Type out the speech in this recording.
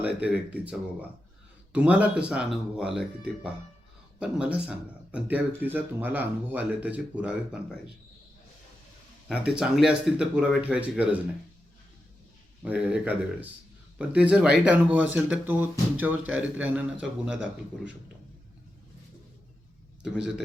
आलाय त्या व्यक्तीचा, बाबा तुम्हाला कसा अनुभव आला की ते पहा. पण मला सांगा, पण त्या व्यक्तीचा तुम्हाला अनुभव आले त्याचे पुरावे पण पाहिजे. हा, ते चांगले असतील तर पुरावे ठेवायची गरज नाही एखाद्या वेळेस, पण ते जर वाईट अनुभव असेल तर तो तुमच्यावर चारित्र्य हननाचा गुन्हा दाखल करू शकतो. तुम्ही जर.